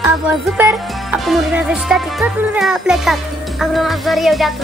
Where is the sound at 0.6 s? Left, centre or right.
Centre.